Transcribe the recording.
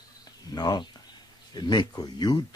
No, neko jutro.